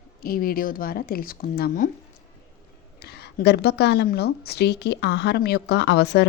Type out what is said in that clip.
ఈ వీడియో ద్వారా తెలుసుకుందాము. గర్భకాలంలో స్త్రీకి ఆహారం యొక్క అవసరం.